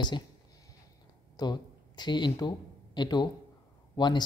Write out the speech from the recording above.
আছে। তো 3 ইনটু এইটো 1।